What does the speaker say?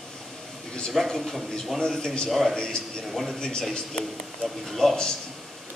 Because the record companies, one of the things, all right, they used, you know, one of the things they used to do that we've lost.